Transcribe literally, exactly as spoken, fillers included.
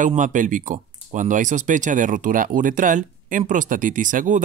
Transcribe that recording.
Trauma pélvico, cuando hay sospecha de rotura uretral, en prostatitis aguda.